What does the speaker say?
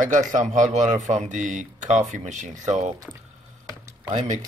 I got some hot water from the coffee machine, so I make